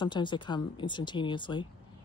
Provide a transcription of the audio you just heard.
Sometimes they come instantaneously.